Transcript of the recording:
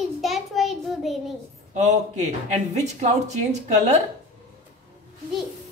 That's why I do raining. Okay. And which cloud change color? This.